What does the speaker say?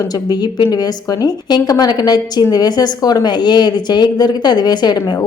కొంచెం బియ్య పిండి వేసుకొని ఇంకా మనకి నచ్చింది వేసేసుకోవడమే. ఏది చేయకి దొరికితే అది వేసేయడమే.